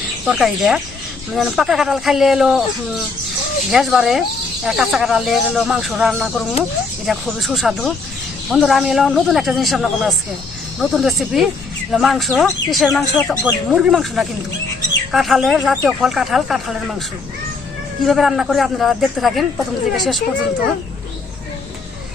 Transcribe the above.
তরকারিটা। মানে পাকা কাঁঠাল খাইলে এলো গ্যাস বাড়ে, কাঁচা কাঁঠালের এলো মাংস রান্না করবো, এটা খুবই সুস্বাদু। বন্ধুরা, আমি এলো নতুন একটা জিনিস রান্না করবো আজকে, নতুন রেসিপি মাংস। কিসের মাংস বলি, মুরগির মাংস না কিন্তু, কাঁঠালের জাতীয় ফল কাঁঠাল, কাঁঠালের মাংস কীভাবে রান্না করে আপনারা দেখতে থাকেন প্রথম থেকে শেষ পর্যন্ত।